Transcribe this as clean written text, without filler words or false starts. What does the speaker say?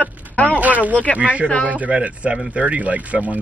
I don't want to look at myself. We should have went to bed at 7:30 like someone.